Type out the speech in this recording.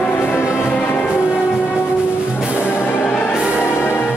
(no speech)